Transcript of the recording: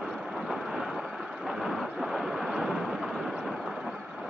(no speech)